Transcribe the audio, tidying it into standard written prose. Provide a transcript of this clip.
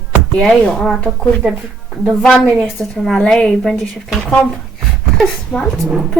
Jeju, ona to kurde do wanny nie chce, to naleje i będzie się w tym kąpać. Smalcu kupię.